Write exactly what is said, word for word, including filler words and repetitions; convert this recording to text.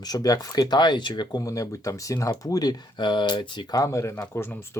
Щоб як в Китаї чи в якому-небудь там Сінгапурі е, ці камери на кожному стовпі.